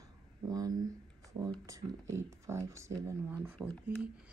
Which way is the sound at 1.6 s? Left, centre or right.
Centre.